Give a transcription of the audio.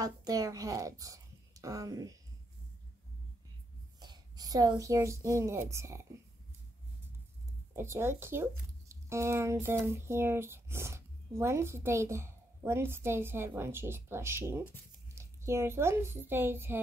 Out their heads. So here's Enid's head. It's really cute. And then here's Wednesday's head when she's blushing. Here's Wednesday's head.